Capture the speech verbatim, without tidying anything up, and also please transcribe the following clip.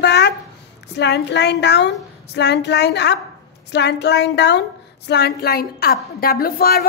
बाद slant line down, slant line up, slant line down, slant line up. W for.